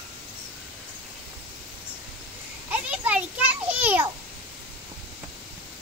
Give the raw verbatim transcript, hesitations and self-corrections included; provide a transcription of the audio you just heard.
Everybody, come here.